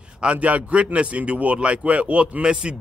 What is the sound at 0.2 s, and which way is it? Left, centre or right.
A man's voice, right.